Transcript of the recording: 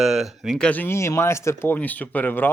Він каже, ні, майстер повністю перебрав.